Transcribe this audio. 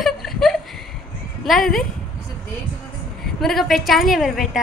ना दीदी, मेरे को पहचान लिया मेरा बेटा।